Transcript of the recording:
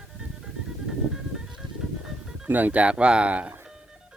เนื่องจากว่า